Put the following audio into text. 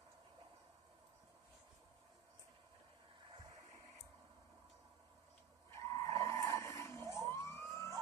(no speech)